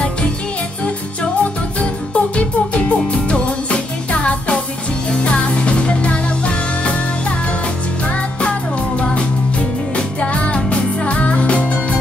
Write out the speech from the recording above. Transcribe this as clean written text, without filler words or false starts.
激越衝突ポキポキポキ飛んじた飛び散った。だから笑っちまったのは君だけさ。